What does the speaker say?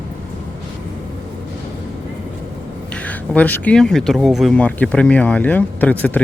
Вершки від торгової марки Преміалія 33.